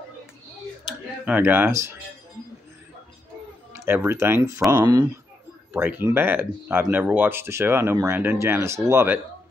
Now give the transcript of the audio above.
All right, guys. Everything from Breaking Bad. I've never watched the show. I know Miranda and Janice love it.